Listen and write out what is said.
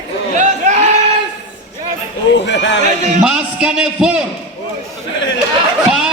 মাঝখানে 4।